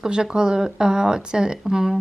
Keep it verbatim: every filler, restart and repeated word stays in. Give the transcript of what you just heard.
Вже коли е, ця.